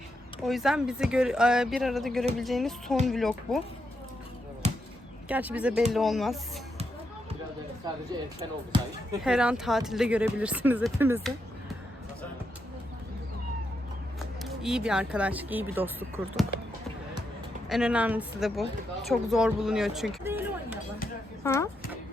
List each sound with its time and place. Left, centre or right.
0.4 s speech: centre
4.6 s basketball bounce: right
5.3 s speech: centre
9.2 s speech: centre
14.4 s speech: centre
17.7 s speech: centre
21.4 s speech: centre